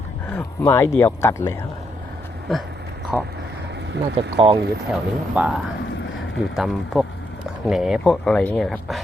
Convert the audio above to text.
ไม้เดียวกัดเลยครับ เคาะ น่าจะกองอยู่แถวนี้ป่า อยู่ตามพวก แหนพวกอะไรเงี้ยครับ